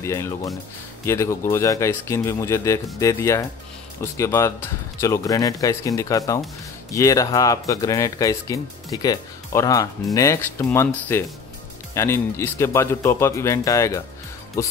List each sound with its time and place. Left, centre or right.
0.0 s speech: centre